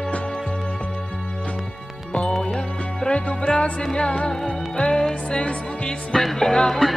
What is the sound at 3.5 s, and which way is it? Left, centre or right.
Music, left.